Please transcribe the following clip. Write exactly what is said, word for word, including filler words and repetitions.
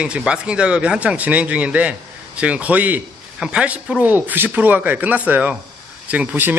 지금 마스킹 작업이 한창 진행 중인데 지금 거의 한 팔십 퍼센트, 구십 퍼센트 가까이 끝났어요. 지금 보시면.